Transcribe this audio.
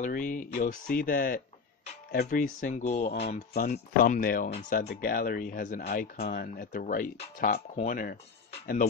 You'll see that every single thumbnail inside the gallery has an icon at the right top corner, and the